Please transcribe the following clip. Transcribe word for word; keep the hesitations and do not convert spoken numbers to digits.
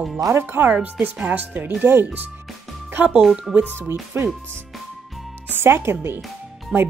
lot of carbs this past thirty days, coupled with sweet fruits. Secondly, my